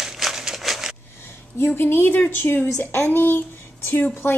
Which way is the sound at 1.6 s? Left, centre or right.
Left.